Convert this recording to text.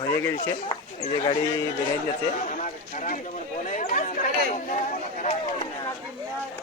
হয়ে গেছে, এই যে গাড়ি বেরিয়ে যাচ্ছে।